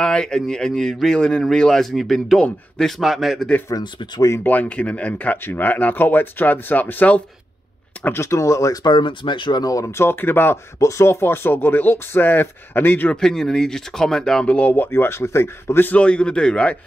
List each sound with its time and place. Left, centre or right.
0.0 s a man's voice: centre
3.7 s speech: left
4.4 s speech: left
8.0 s speech: left
9.5 s speech: left
9.8 s speech: left
10.8 s speech: left
13.1 s speech: centre; by 15.9 s left
15.9 s speech: centre